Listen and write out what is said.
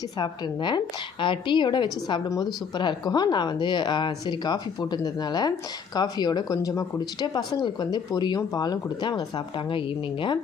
சாப்பிட்ருந்தேன். டீயோட வச்சு சாப்பிடும்போது சூப்பராக இருக்கும். நான் வந்து சரி காஃபி போட்டிருந்ததுனால காஃபியோட கொஞ்சமாக குடிச்சிட்டு பசங்களுக்கு வந்து பொரியும் பாலும் கொடுத்தேன். அவங்க சாப்பிட்டாங்க ஈவினிங்கு.